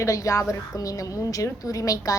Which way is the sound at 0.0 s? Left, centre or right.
Left.